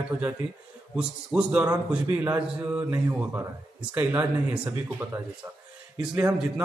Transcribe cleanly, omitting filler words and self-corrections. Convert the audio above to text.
हो जाती, उस दौरान कुछ भी इलाज नहीं हो पा रहा है। इसका इलाज नहीं है, सभी को पता है जैसा। इसलिए हम जितना।